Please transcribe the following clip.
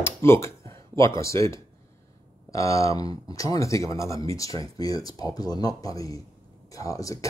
Look, like I said, I'm trying to think of another mid-strength beer that's popular. Not bloody... Is it?